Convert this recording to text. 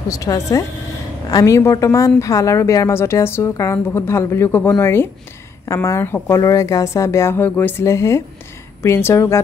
সুস্থ আছে। আমিও বৰ্তমান ভাল আৰু বেয়াৰ মাজতে আছোঁ, কাৰণ বহুত ভাল বুলিও ক'ব নোৱাৰি। আমাৰ সকলোৰে গা চা বেয়া হৈ গৈছিলেহে। প্ৰিন্সৰো।